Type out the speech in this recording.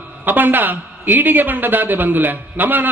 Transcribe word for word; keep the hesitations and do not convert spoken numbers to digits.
ಅಪಂಡ ಈಡಿಗೆ ಬಂಡದಾದೆ ಬಂದುಲೆ ನಮ್ಮ.